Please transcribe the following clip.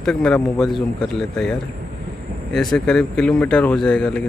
तक मेरा mobile zoom कर लेता है यार, ऐसे करीब किलोमीटर हो जाएगा, लेकिन।